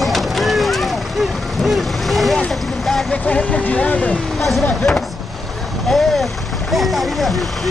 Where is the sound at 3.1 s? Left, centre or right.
Left.